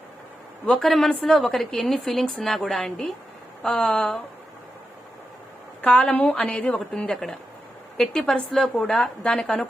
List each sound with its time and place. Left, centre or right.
0.6 s a woman's voice: centre
5.8 s a woman's voice: centre
7.1 s a woman's voice: centre